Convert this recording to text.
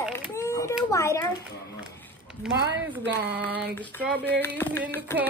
A little wider. Mine's gone. The strawberries in the cup.